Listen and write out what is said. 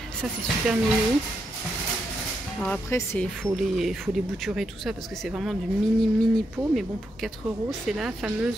Ça, c'est super mignon. Alors après, faut les bouturer tout ça parce que c'est vraiment du mini mini pot. Mais bon, pour 4 €, c'est la fameuse